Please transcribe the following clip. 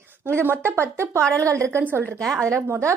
இது மொத்தம் 10 பாடல்கள் இருக்குன்னு சொல்லியிருக்கேன். அதில் மொதல்